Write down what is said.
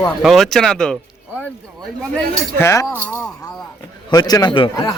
ও, হচ্ছে না তো। হ্যাঁ, হচ্ছে না তো।